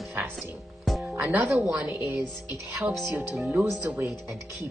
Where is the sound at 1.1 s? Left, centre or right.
Right.